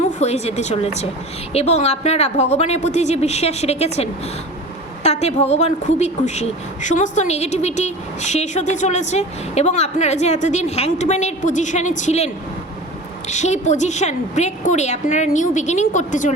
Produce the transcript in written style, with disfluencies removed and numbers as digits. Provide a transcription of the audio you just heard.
হয়ে যেতে চলেছে এবং আপনারা ভগবানের প্রতি যে বিশ্বাস রেখেছেন তাতে ভগবান খুবই খুশি। সমস্ত নেগেটিভিটি শেষ হতে চলেছে এবং আপনারা যে এতদিন হ্যাংডম্যানের পজিশানে ছিলেন সেই পজিশান ব্রেক করে আপনারা নিউ বিগিনিং করতে।